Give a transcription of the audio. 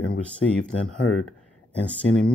And received and heard and seen in